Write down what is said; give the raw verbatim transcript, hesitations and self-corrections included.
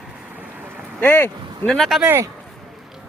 Eh, ano na kami?